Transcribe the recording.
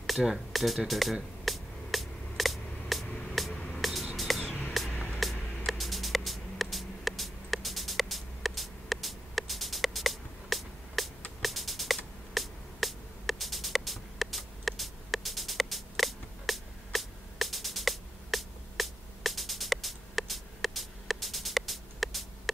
Da, da, da, da, da.